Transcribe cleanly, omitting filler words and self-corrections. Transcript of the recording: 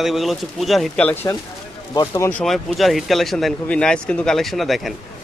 এগুলো হচ্ছে পূজার হিট কালেকশন। বর্তমান সময় পূজার হিট কালেকশন দেখেন, খুবই নাইস কিন্তু কালেকশনটা দেখেন।